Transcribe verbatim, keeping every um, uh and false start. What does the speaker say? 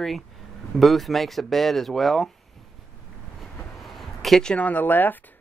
Booth makes a bed as well. Kitchen on the left.